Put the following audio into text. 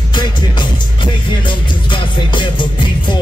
Taking them to spots they never before.